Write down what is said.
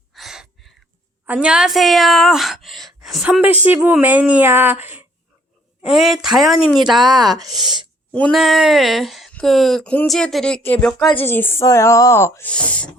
안녕하세요. 315 매니아의 다연입니다. 오늘 공지해드릴 게 몇 가지 있어요.